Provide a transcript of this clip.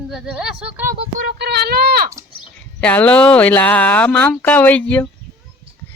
છોકરાઓ બપોરો કરવા લો. ચાલો, એલા આમ આમ કા વહી ગયો.